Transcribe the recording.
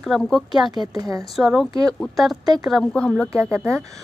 क्रम को क्या कहते हैं? स्वरों के उतरते क्रम को हम लोग क्या कहते हैं?